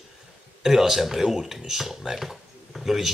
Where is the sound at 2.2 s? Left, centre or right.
Centre.